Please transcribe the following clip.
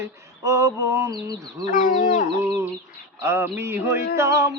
ও বন্ধু, আমি হইতাম।